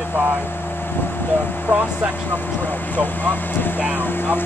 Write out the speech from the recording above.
By the cross section of the trail. You go up and down, up.